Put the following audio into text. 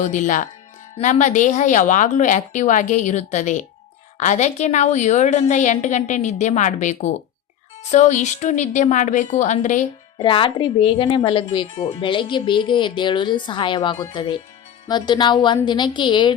ನಮ್ಮ ದೇಹ ಯಾವಾಗಲೂ ಆ್ಯಕ್ಟಿವ್ ಆಗೇ ಇರುತ್ತದೆ. ಅದಕ್ಕೆ ನಾವು 7ರಿಂದ 8 ಗಂಟೆ ನಿದ್ದೆ ಮಾಡಬೇಕು. ಸೊ ಇಷ್ಟು ನಿದ್ದೆ ಮಾಡಬೇಕು ಅಂದರೆ ರಾತ್ರಿ ಬೇಗನೆ ಮಲಗಬೇಕು, ಬೆಳಗ್ಗೆ ಬೇಗ ಎದ್ದೇಳಲು ಸಹಾಯವಾಗುತ್ತದೆ. ಮತ್ತು ನಾವು ಒಂದು ದಿನಕ್ಕೆ 7.